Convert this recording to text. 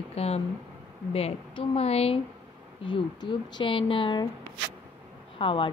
Welcome back to my YouTube channel. How are